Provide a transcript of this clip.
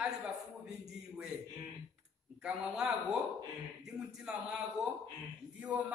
Ali pafupi ndiwe, mkamwa mwako ndi mtima mwako ndiwo.